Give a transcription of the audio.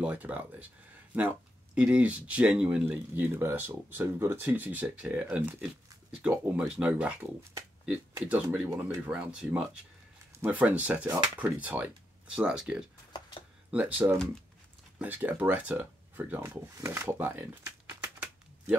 Like about this. Now, it is genuinely universal. So we've got a 226 here, and it's got almost no rattle. It doesn't really want to move around too much. My friend set it up pretty tight, so that's good. Let's get a Beretta, for example. Let's pop that in. Yep.